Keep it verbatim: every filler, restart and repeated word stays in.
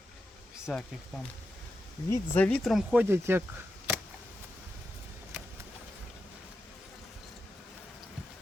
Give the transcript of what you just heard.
Всяких там. Від, за вітром ходять як.